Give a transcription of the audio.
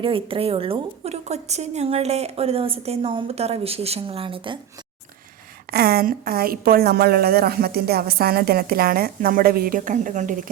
Video ഇത്രയേ ഉള്ളൂ. ഒരു കൊച്ച് ഞങ്ങളുടെ ഒരു ദിവസത്തെ നോമ്പ് തുറ വിശേഷങ്ങളാണിത്. ആൻഡ് ഇപ്പോൾ നമ്മളുള്ളത് റഹ്മത്തിന്റെ അവസാന ദിനത്തിലാണ്. നമ്മുടെ വീഡിയോ കണ്ടുകൊണ്ടിരിക്കുന്നത്.